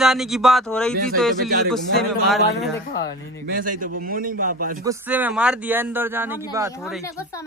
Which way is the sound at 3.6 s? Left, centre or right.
Right.